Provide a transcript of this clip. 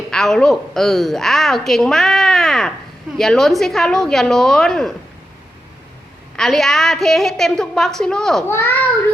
เอาลูก เออ อ้าว เก่งมาก อย่าล้นสิคะลูก อย่าล้น อาริอาเทให้เต็มทุกบล็อกสิลูก ว้าว.